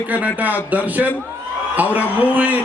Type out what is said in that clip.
ನಟ ದರ್ಶನ್ ಅವರ ಮೂವಿ.